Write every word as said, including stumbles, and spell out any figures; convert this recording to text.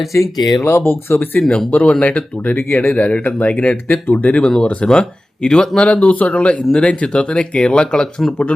ആഴ്ചയും കേരള ബോക്സ് ഓഫീസിൽ number one ആയിട്ട് തുടരുകയാണ് ലാലേട്ടൻ നായകനായിട്ട് തുടരുമെന്ന് പറഞ്ഞ സിനിമ. ഇരുപത്തിനാലാം ദിവസമായിട്ടുള്ള ഇന്നലെ ചിത്രത്തിന്റെ കേരള കളക്ഷൻ റിപ്പോർട്ട്.